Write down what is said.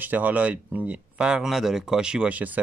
حالا فرق نداره کاشی باشه.